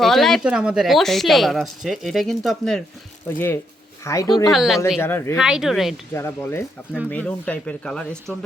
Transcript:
গলায় ভিতরে আমাদের একটাই কালার আসছে। এটা কিন্তু আপনার ওই যে হাইড্রো রেড বলে, যারা রেড যারা বলে আপনার মেরুন টাইপের কালার, স্টোনটা।